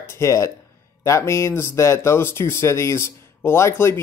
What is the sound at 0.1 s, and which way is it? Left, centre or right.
Speech, left.